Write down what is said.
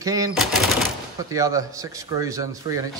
Can put the other 6 screws in, 3 on each